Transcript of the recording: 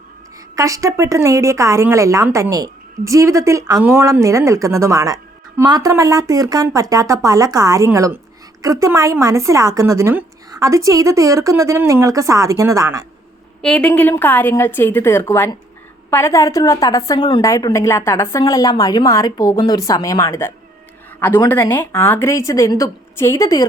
കഷ്ടപ്പെട്ട് നേടിയ കാര്യങ്ങളെല്ലാം തന്നെ ജീവിതത്തിൽ അങ്ങോളം നിലനിൽക്കുന്നതുമാണ്. മാത്രമല്ല, തീർക്കാൻ പറ്റാത്ത പല കാര്യങ്ങളും കൃത്യമായി മനസ്സിലാക്കുന്നതിനും അത് ചെയ്തു തീർക്കുന്നതിനും നിങ്ങൾക്ക് സാധിക്കുന്നതാണ്. ഏതെങ്കിലും കാര്യങ്ങൾ ചെയ്തു തീർക്കുവാൻ പലതരത്തിലുള്ള തടസ്സങ്ങൾ ഉണ്ടായിട്ടുണ്ടെങ്കിൽ ആ തടസ്സങ്ങളെല്ലാം വഴിമാറിപ്പോകുന്ന ഒരു സമയമാണിത്. അതുകൊണ്ട് തന്നെ ആഗ്രഹിച്ചതെന്തും ചെയ്തു.